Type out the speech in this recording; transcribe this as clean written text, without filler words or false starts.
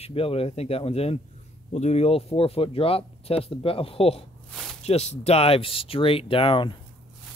Should be able to, I think that one's in. We'll do the old 4-foot drop, test the, oh, just dive straight down.